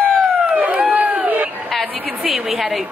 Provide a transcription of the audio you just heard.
As you can see, we had a